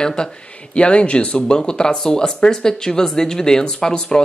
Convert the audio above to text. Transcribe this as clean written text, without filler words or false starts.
E além disso, o banco traçou as perspectivas de dividendos para os próximos.